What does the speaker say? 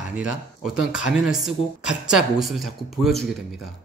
아니라 어떤 가면을 쓰고 가짜 모습을 자꾸 보여주게 됩니다.